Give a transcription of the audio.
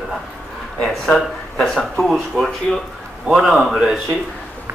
E sad, kad sam tu uskočio, moram vam reći.